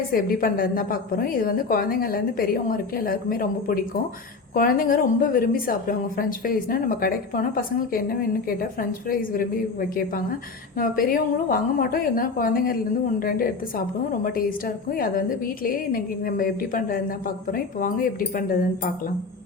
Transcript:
எப்படி பண்ணுறதுன்னு தான் பார்க்க போகிறோம். இது வந்து குழந்தைங்கள்லேருந்து பெரியவங்க வரைக்கும் எல்லாருக்குமே ரொம்ப பிடிக்கும். குழந்தைங்க ரொம்ப விரும்பி சாப்பிடுவாங்க ஃப்ரெஞ்ச் ஃப்ரைஸ்னால். நம்ம கடைக்கு போனால் பசங்களுக்கு என்ன வேணும்னு கேட்டால் ஃப்ரெஞ்ச் ஃப்ரைஸ் விரும்பி கேட்பாங்க. நம்ம பெரியவங்களும் வாங்க மாட்டோம், இருந்தாலும் குழந்தைங்கள்லேருந்து ஒன்று ரெண்டு எடுத்து சாப்பிடுவோம். ரொம்ப டேஸ்ட்டாக இருக்கும். அதை வந்து வீட்டிலேயே இன்றைக்கி நம்ம எப்படி பண்ணுறதுன்னு தான் பார்க்க போகிறோம். இப்போ வாங்க எப்படி பண்ணுறதுன்னு பார்க்கலாம்.